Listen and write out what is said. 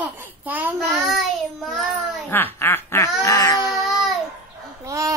My.